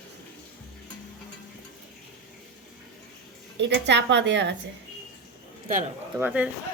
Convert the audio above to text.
এটা চাপা দেওয়া আছে, দাঁড়াও তোমাদের।